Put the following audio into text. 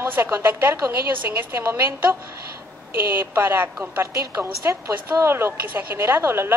Vamos a contactar con ellos en este momento para compartir con usted pues todo lo que se ha generado a lo